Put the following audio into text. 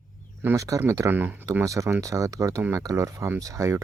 नमस्कार मित्रांनो, तुम्हा सर्वांचं स्वागत करतो मॅकलवर फार्म्स हा यूट्यूब.